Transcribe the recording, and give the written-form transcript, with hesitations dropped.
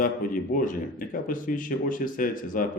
Заповіді Божої, яка просвічує очі серця заповіді.